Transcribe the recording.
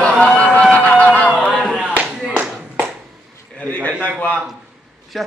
Qué rica el agua. Ya.